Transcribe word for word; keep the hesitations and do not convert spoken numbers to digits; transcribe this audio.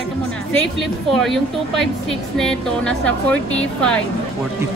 Ito muna. Z Flip four, yung two five six nito, nasa forty-five. forty.